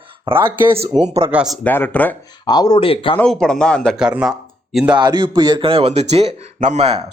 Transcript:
Rakesh Om Prakash director, அவருடைய கனவு படம் தான் அந்த கர்ணா. இந்த அறிவிப்பு ஏற்கனவே வந்துச்சு. நம்ம